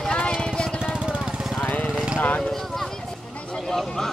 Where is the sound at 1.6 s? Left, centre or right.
Left.